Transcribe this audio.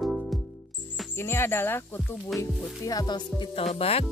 Ini adalah kutu buih putih atau spittlebug.